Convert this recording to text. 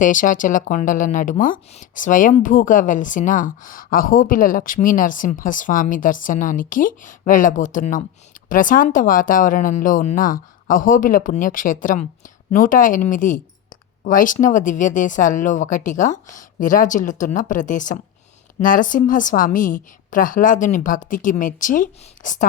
శేషాచల కొండల నడుమ స్వయంభూగా వెలసిన అహోబిల లక్ష్మీ నరసింహస్వామి దర్శనానికి వెళ్ళబోతున్నాం. ప్రశాంత వాతావరణంలో ఉన్న అహోబిల పుణ్యక్షేత్రం 108 వైష్ణవ దివ్యదేశాల్లో ఒకటిగా విరాజిల్లుతున్న ప్రదేశం. నరసింహస్వామి ప్రహ్లాదుని భక్తికి మెచ్చి.